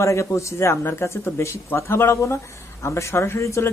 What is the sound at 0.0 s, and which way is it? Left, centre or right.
Speech, left.